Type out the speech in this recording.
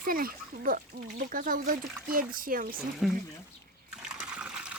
Sene bu kasa havuza cuk diye düşüyormuş.